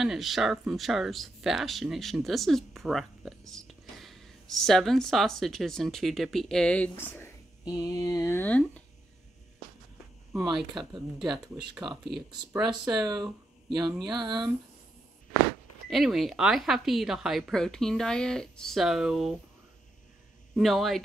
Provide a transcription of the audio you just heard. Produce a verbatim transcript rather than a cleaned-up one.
It's Shar from Shar's Fashion Nation. This is breakfast. Seven sausages and two dippy eggs and my cup of Death Wish Coffee Espresso. Yum, yum. Anyway, I have to eat a high protein diet, so no, I